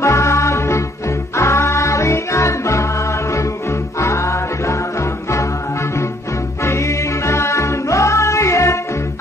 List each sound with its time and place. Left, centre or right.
0.0 s music: left
6.6 s music: left